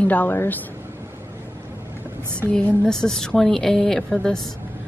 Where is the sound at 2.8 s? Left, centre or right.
Centre.